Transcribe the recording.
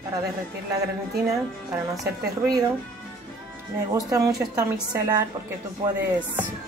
Para derretir la grenetina, para no hacerte ruido. Me gusta mucho esta micelar porque tú puedes